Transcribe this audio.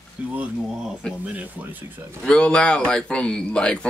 He was going hard for a minute and 46 seconds. Real loud, like from